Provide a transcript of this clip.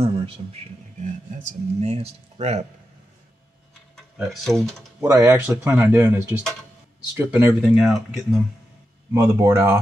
Or some shit like that. That's some nasty crap. So what I actually plan on doing is just stripping everything out, getting the motherboard off.